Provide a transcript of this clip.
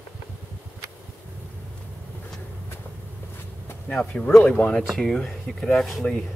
Now, if you really wanted to, you could actually